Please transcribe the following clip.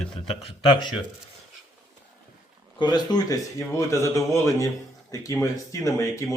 Так що користуйтесь і будете задоволені такими стінами, які можна.